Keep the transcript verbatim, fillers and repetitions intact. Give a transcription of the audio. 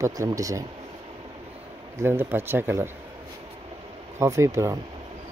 பத்திரம் டிசைன். இதில் வந்து பச்சை colour, coffee brown.